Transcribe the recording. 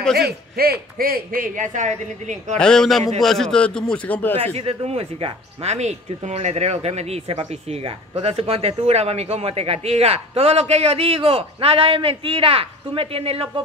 Hey, hey, hey, hey, ya sabes, tilín, tilín, A ver, un pedacito de tu música, un pedacito. Un pedacito de tu música. Mami, tú tienes un letrero que me dice, papi, siga. Toda su contextura, mami, cómo te castiga. Todo lo que yo digo, nada es mentira. Tú me tienes loco.